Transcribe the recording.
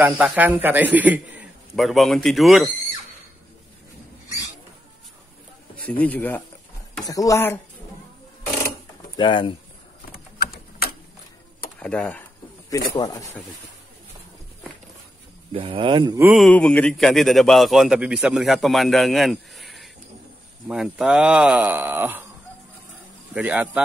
Berantakan karena ini baru bangun tidur. Sini juga bisa keluar. Dan ada pintu keluar astaga. Dan mengerikan, tidak ada balkon tapi bisa melihat pemandangan. Mantap. Dari atas.